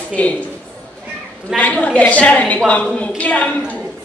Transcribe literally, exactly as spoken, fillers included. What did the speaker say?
Stendi. Tunajua biashara imekuwa ngumu, kila mtu.